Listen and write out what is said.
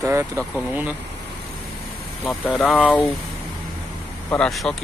Teto da coluna, lateral, para-choque.